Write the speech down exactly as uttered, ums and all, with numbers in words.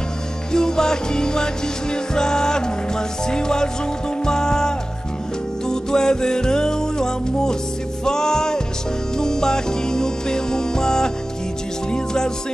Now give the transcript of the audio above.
E o barquinho a deslizar no macio azul do mar. Tudo é verão e o amor se faz num barquinho pelo mar que desliza sem.